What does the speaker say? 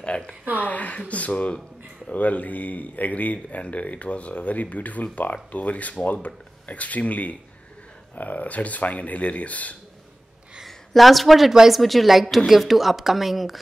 At. So, well, he agreed, and it was a very beautiful part, though very small, but extremely satisfying and hilarious. Last, what advice would you like to give to upcoming